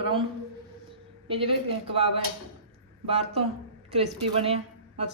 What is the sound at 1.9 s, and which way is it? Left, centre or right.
A man's voice, centre.